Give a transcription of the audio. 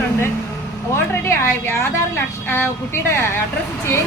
ഉണ്ട്. ഓൾറെഡി ആധാറിൽ കുട്ടിയുടെ address change.